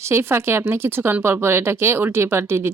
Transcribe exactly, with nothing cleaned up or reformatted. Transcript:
সেই ফাঁকে আপনি কিছুক্ষণ পর পর এটাকে উল্টিয়ে পাল্টিয়ে দিতে।